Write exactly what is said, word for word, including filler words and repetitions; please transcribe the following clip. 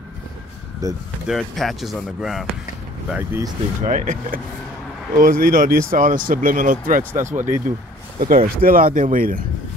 The dirt patches on the ground, like these things, right? It was, you know, these sort of subliminal threats. That's what they do. Look at her, still out there waiting.